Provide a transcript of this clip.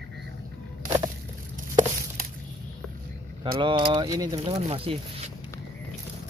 Kalau ini teman-teman masih.